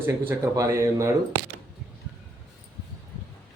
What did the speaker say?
శంకుచక్రపాణి అయి ఉన్నాడు.